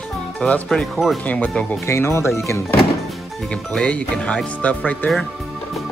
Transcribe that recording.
So that's pretty cool. It came with a volcano that you can play, you can hide stuff right there.